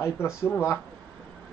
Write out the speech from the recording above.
Para celular.